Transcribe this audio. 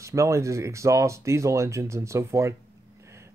Smelly exhaust, diesel engines, and so forth.